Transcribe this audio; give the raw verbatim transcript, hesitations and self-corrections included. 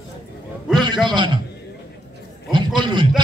Huyo ni gavana Omkolwe.